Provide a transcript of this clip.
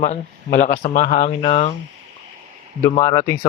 Malakas na mahangin ang dumarating sa